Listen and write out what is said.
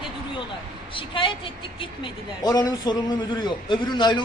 Duruyorlar. Şikayet ettik, gitmediler. Oranın sorumlu müdürü yok. Öbürü naylon.